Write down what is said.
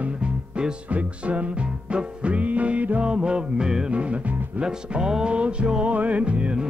Is fixin' the freedom of men. Let's all join in.